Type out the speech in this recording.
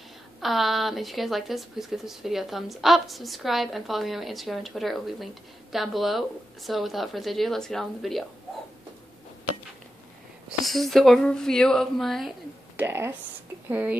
If you guys like this, please give this video a thumbs up, subscribe, and follow me on my Instagram and Twitter. It will be linked down below. So without further ado, let's get on with the video. So this is the overview of my desk area.